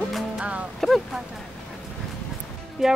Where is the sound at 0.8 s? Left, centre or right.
Centre.